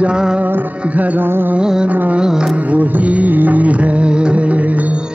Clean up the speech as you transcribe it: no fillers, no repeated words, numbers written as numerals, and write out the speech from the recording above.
घराना वही है।